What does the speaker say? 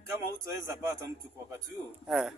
Kama hutaweza pata mtu kwa wakati huu.